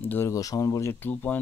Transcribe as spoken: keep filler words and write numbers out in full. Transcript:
দৈর্ঘ্য সমান বলেছে টু পয়েন্ট।